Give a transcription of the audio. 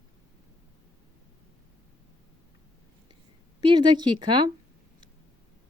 Bir dakika.